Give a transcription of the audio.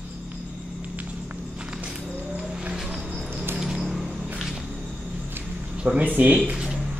Permisi.